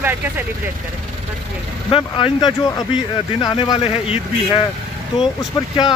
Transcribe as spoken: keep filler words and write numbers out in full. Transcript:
बैठ के सेलिब्रेट करें, बस यही। मैम, आइंदा जो अभी दिन आने वाले हैं, ईद भी है, तो उस पर क्या?